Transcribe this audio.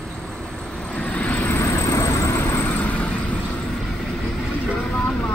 (no speech)